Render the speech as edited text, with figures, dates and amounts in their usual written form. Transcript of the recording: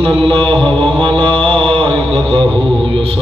الله وملائكته.